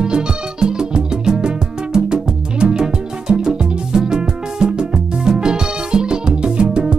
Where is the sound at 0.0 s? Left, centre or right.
Right.